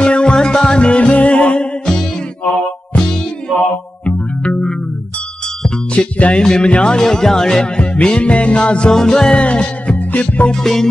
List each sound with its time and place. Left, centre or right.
0.0 s music: centre
4.0 s music: left
6.1 s music: left
6.4 s music: centre
10.5 s music: centre